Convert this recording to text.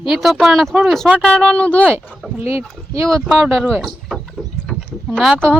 એ તો પણ થોડું સોટાડવાનું જ હોય, એટલે એવો જ પાવડર હોય ના તો.